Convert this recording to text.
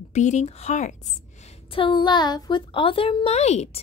beating hearts to love with all their might.